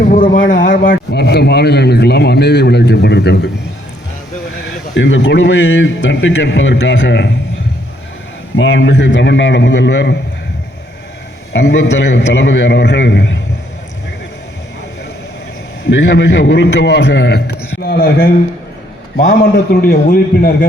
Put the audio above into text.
பூர்வமான ஆர்ப்பாட்டம். மற்ற மாநிலங்களுக்கெல்லாம் அநீதி விளைவிக்கப்பட்டிருக்கிறது. இந்த கொடுமையை தட்டி கேட்பதற்காக மாண்புமிகு தமிழ்நாடு முதல்வர் அன்பு தலைவர் தளபதியார் அவர்கள் மிக மிக உருக்கமாக தொழிலாளர்கள், மாமன்றத்தினுடைய உறுப்பினர்கள்.